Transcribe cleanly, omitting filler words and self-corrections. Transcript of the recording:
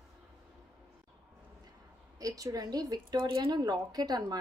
ఇది చూడండి, Victorian locket అనమాట.